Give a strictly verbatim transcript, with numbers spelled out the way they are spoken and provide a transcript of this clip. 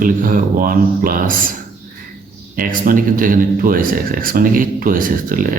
লেখা হয় one plus x মানে কিন্তু এখানে two x x, x মানে কি two x x, তাহলে।